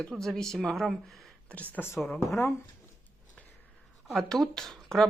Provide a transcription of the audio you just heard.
Тут за 8 грам 340 грам. А тут краб.